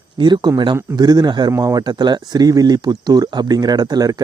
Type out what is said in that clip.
இருக்கும் இடம் விருதுநகர் மாவட்டத்தில் ஸ்ரீவில்லிபுத்தூர் அப்படிங்கிற இடத்துல இருக்க.